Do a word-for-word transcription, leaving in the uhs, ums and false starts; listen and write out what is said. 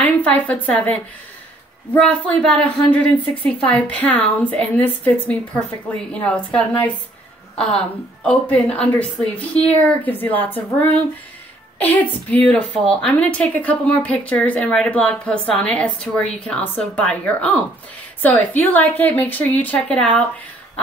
I'm five foot seven, roughly about a hundred sixty-five pounds, and this fits me perfectly. You know, it's got a nice um, open undersleeve here, gives you lots of room. It's beautiful. I'm gonna take a couple more pictures and write a blog post on it as to where you can also buy your own. So if you like it, make sure you check it out.